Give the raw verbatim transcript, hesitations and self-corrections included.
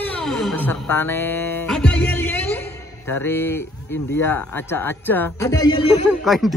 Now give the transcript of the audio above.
Pesertane Ada yel-yel? Dari India aja aja. Ada yel-yel? Kok India?